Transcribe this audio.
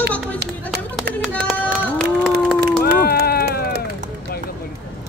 받고 있습니다. 잘 부탁드립니다.